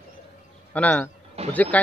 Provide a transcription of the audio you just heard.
अना उजे काई।